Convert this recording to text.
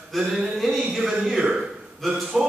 that in any given year, the total